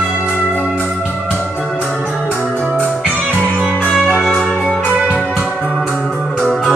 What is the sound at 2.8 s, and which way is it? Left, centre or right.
Music, right.